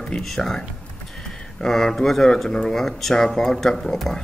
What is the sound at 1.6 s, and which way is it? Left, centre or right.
Speech, centre.